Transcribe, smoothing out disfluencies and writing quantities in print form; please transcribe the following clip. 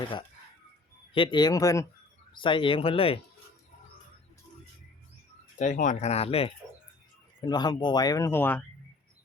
ก็เฮ็ดเองเพิ่นใส่เองเพิ่นเลย ใจฮ้อนขนาดเลย เพิ่นว่าบ่ไหวมันหัว